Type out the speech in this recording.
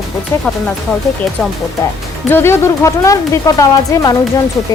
বুঝে ঘটনাস্থল থেকে চম্পট দেয়। যদিও দুর্ঘটনার বিকট আওয়াজে মানুষজন ছুটে।